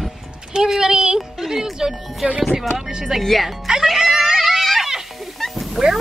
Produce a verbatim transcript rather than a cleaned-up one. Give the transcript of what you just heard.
Hey everybody! The video is Jo- Jojo Siwa where she's like, yes. Where